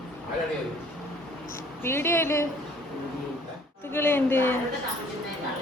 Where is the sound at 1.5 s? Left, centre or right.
Centre.